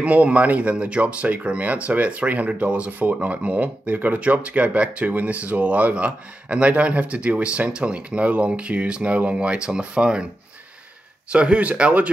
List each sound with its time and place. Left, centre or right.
0.0 s speech: right
11.2 s speech: right